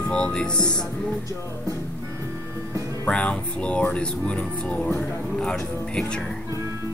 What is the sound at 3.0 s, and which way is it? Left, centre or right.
Speech, centre.